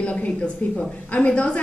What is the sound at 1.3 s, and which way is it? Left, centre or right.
Speech, left.